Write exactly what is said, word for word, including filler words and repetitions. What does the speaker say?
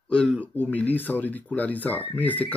îl umili sau ridiculariza. Nu este.